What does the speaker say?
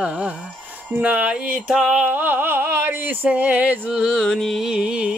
泣いたりせずに。